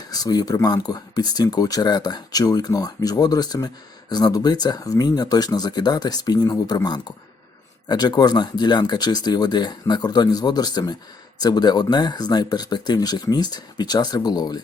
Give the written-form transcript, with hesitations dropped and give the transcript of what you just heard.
Свою приманку під стінку очерета чи у вікно між водоростями, знадобиться вміння точно закидати спінінгову приманку. Адже кожна ділянка чистої води на кордоні з водоростями – це буде одне з найперспективніших місць під час риболовлі.